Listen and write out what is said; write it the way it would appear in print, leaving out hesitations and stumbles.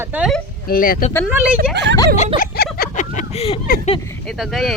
લે તો તને ન લઈ ગયા, એ તો ગયા.